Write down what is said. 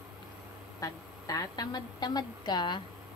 Pagtatamad-tamad ka,